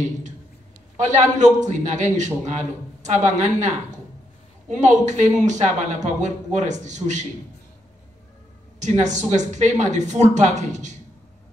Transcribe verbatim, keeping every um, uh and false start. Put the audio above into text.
Yethu. Olami lokugcina ke ngisho ngalo, cabangani nakho. Uma uclaim umhlaba lapha ku restitution, thina sisuke siclaima the full package.